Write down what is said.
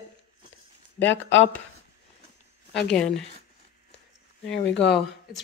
Back up again. There we go. It's